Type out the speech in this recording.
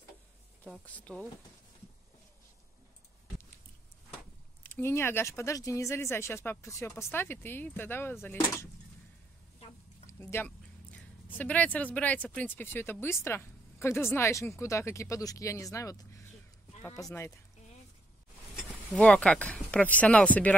Так, стол. Не-не, Агаш, подожди, не залезай. Сейчас папа все поставит, и тогда залезешь. Да. Собирается, разбирается, в принципе, все это быстро. Когда знаешь, куда, какие подушки, я не знаю, вот папа знает. Во как, профессионал собирает.